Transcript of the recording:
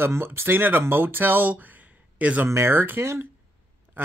Staying at a motel is American?